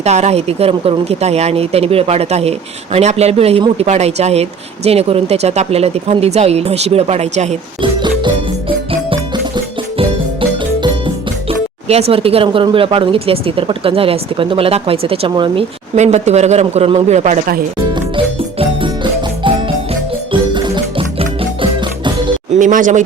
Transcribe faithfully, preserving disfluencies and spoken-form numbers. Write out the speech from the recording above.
तार आहे ती गरम करून घेत आहे आणि त्याने बिळं पाडत आहे. आणि आपल्याला बिळं ही मोठी पाडायची आहेत, जेणेकरून त्याच्यात आपल्याला ती फांदी जाईल अशी बिळं पाडायची आहेत. गॅसवरती गरम करून बिळं पाडून घेतली असती तर पटकन झाली असती, पण तुम्हाला दाखवायचं त्याच्यामुळे मी मेणबत्तीवर गरम करून मग बिळं पाडत आहे. मी माझ्या.